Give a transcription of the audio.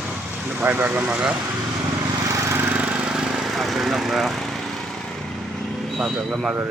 ভাই পাগলা মাজার। আসেন আপনারা ভাই পাগলা মাজারে।